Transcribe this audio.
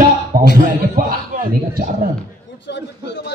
Boundary line के पार मिलेगा 4 run.